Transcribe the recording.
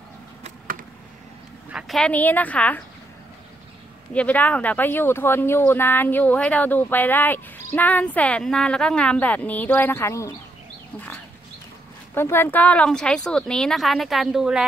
ค่ะแค่นี้นะคะ เยอร์เบร่าของเราก็อยู่ทนอยู่นานอยู่ให้เราดูไปได้นานแสนนานแล้วก็งามแบบนี้ด้วยนะคะนี่ ค่ะ เพื่อนๆก็ลองใช้สูตรนี้นะคะ ในการดูแล